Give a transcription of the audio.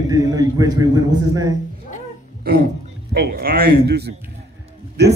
Didn't know you graduated with him. What's his name? Oh, I introduced him. This.